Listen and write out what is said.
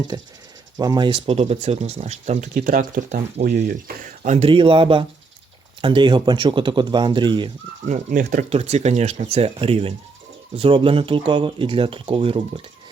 Вам має сподобатися однозначно. Там такий трактор, там ой-ой-ой. Андрій Лаба, Андрій Гопанчук, отако два Андрії. Ну, у них тракторці, звісно, це рівень. Зроблено толково і для толкової роботи.